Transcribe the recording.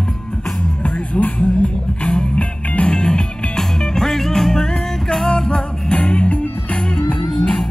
Praise the thank God. Praise the thank God love.